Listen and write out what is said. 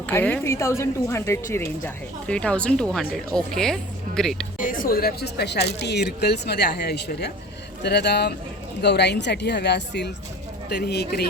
आणि 3200ची रेंज आहे. 3200, okay, great. हे सोलरॅपची स्पेशालिटी इरकल्समध्ये आहे ऐश्वर्या. तर आता गौराईंसाठी हव्या असतील तर ही एक रेंज.